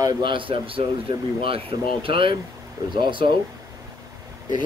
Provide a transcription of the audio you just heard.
Last episodes to be watched of all time. There's also It.